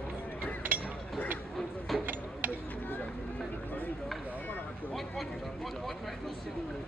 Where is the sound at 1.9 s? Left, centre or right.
Centre.